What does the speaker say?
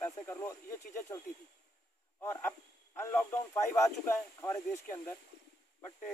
ऐसे कर लो, ये चीज़ें चलती थी। और अब अनलॉकडाउन 5 आ चुका है हमारे देश के अंदर, बट।